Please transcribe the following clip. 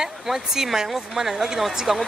Mwa ntima yango vraiment nalobaki na kotika yango.